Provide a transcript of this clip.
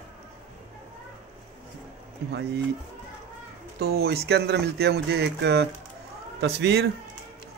भाई। तो इसके अंदर मिलती है मुझे एक तस्वीर।